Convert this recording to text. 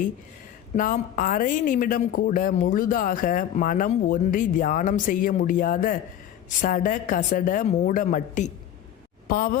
நாம் அரை நிமிடம் கூட முழுதாக மனம் ஒன்றி தியானம் செய்ய முடியாத சட கசட மூட மட்டி. பவர்.